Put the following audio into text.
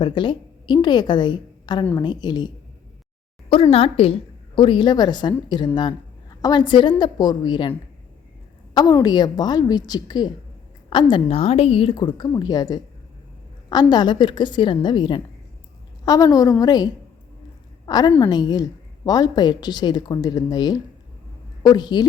நண்பர்களே, இன்றைய கதை அரண்மனை எலி. ஒரு நாட்டில் ஒரு இளவரசன் இருந்தான். அவன் சிறந்த போர் வீரன். அவனுடைய வாள் வீச்சுக்கு அந்த நாடை ஈடு கொடுக்க முடியாது. அந்த அளவிற்கு சிறந்த வீரன். அவன் ஒரு முறை அரண்மனையில் வாள் பயிற்சி செய்து கொண்டிருந்தையில் ஒரு எலி.